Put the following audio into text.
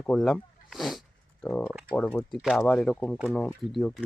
করলাম। তো পরবর্তীতে আবার এরকম কোনো ভিডিও।